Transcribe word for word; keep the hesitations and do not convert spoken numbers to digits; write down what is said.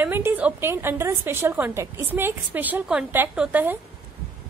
Employment is obtained under a special contract. इसमें एक special contract होता है।